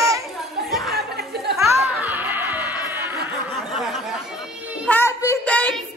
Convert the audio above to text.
Happy Thanksgiving!